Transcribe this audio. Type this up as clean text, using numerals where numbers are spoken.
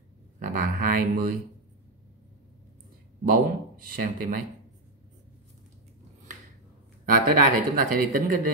Là bằng 24 cm. Rồi tới đây thì chúng ta sẽ đi tính cái.